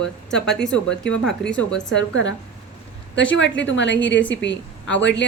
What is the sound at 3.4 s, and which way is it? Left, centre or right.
A woman's voice, left.